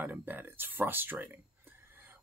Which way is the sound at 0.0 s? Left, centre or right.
Right.